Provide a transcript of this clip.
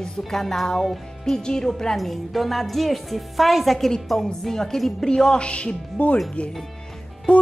Do canal pediram para mim: Dona Dirce, faz aquele pãozinho, aquele brioche burger. Por